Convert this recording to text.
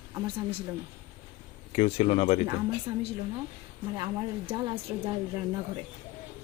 আমার স্বামী ছিল না। কেউ ছিল না বাড়িতে? আমার স্বামী ছিল না, মানে আমার জাল আশ্রয় জাল রান্নাঘরে।